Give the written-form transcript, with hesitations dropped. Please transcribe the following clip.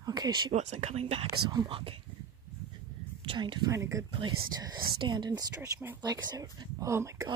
Okay, she wasn't coming back, so I'm walking. Trying to find a good place to stand and stretch my legs out. Oh my god.